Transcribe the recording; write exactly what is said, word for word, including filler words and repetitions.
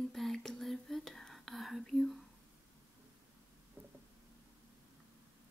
Back a little bit, I help you.